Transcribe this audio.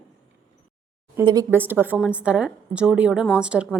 இந்த week best performance தர ஜோடியோட மாஸ்டருக்கு.